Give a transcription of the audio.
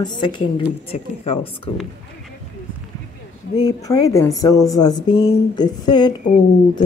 Secondary Technical School. They pride themselves as being the third oldest.